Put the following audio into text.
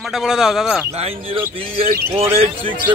নাম্বারটা বলে দাও দাদা। 903848 6।